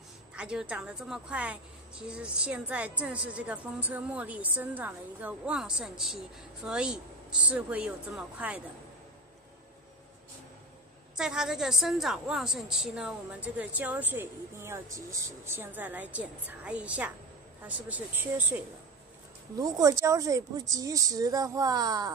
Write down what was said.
它就长得这么快。其实现在正是这个风车茉莉生长的一个旺盛期，所以是会有这么快的。在它这个生长旺盛期呢，我们这个浇水一定要及时。现在来检查一下，它是不是缺水了。如果浇水不及时的话，